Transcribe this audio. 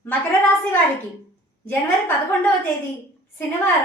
మకర రాశి వారికి జనవరి 11వ తేదీ శనివారం.